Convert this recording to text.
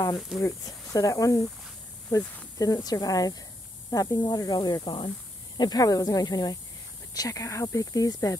roots. So that one didn't survive not being watered while we were gone. It probably wasn't going to anyway. But check out how big these bad